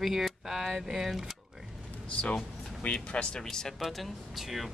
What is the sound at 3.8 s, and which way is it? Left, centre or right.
Speech, centre.